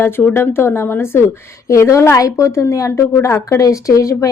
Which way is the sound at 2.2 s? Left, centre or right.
Left.